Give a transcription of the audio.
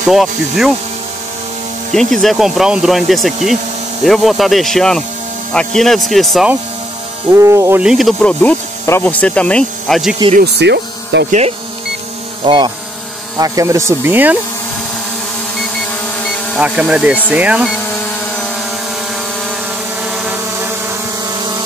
Top, viu? Quem quiser comprar um drone desse aqui, eu vou estar deixando aqui na descrição o link do produto para você também adquirir o seu, tá ok? Ó, a câmera subindo, a câmera descendo.